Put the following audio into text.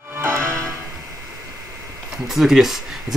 続きです。